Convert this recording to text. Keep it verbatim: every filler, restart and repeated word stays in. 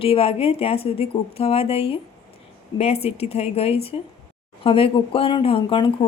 વાગે ત્યાં સુધી કૂક થવા દઈએ. બે સીટી થઈ ગઈ છે. હવે કુકરનું ઢાંકણ ખોલી.